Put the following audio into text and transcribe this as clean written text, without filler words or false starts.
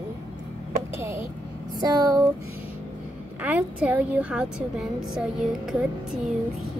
Okay, so I'll tell you how to bend so you could do.